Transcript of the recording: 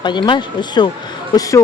Понимаешь? Ось, ось.